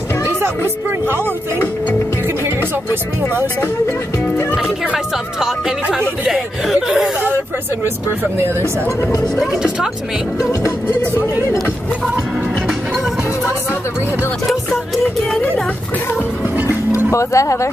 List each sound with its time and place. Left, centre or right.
0.8 s speech: right
4.9 s speech: centre
7.8 s speech: right
9.4 s speech: centre
10.4 s speech: left
17.1 s speech: left